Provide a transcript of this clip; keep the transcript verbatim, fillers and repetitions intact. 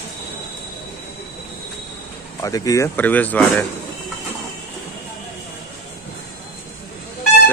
और देखिए ये प्रवेश द्वार है।